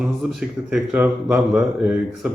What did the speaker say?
Hızlı bir şekilde tekrarlarla kısa